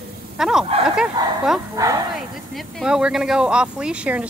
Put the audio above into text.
At all. Okay. Well, Boy, good sniffing. Well, we're gonna go off leash here in just